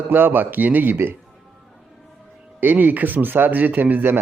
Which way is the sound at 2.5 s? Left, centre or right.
Right.